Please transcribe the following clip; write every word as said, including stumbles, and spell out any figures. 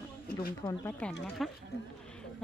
ลุงพลป้าแตนนะคะ